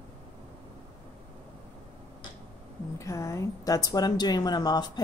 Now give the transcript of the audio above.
Okay, that's what I'm doing when I'm off